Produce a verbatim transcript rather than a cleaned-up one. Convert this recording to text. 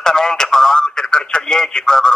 Certamente farò Amstel per Ciliegi, poi avrò